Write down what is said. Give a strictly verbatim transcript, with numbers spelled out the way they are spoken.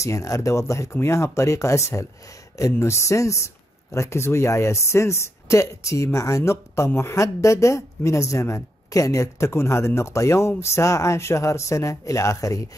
يعني أريد أوضح لكم إياها بطريقة أسهل، إنه ال since، ركز وياي، ال since تأتي مع نقطة محددة من الزمن، كأن تكون هذه النقطة يوم، ساعة، شهر، سنة، إلى آخره.